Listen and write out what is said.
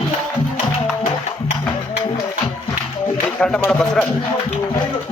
ಈ ಕರೆಕ್ಟ್ ಮಾಡೋ ಬಸ್ರ.